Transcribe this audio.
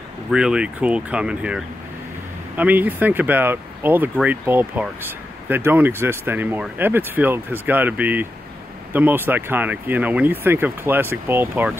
Really cool coming here. I mean, you think about all the great ballparks that don't exist anymore. Ebbets Field has got to be the most iconic. You know, when you think of classic ballparks,